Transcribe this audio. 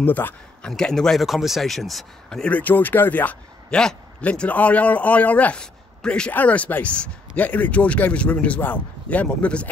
Mother and get in the way of her conversations. And Eric George Govia, yeah, linked to the RAF, British Aerospace. Yeah, Eric George Govia's ruined as well. Yeah, my mother's